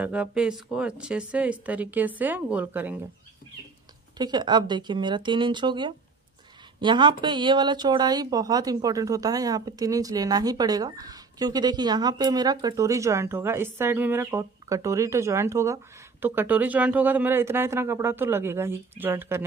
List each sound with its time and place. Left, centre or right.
0.0 s a woman's voice: centre
4.2 s speech: centre